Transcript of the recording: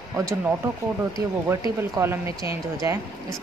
और जो नोटोकॉर्ड होती है वो वर्टिब्रल कॉलम में चेंज हो जाए। इसको।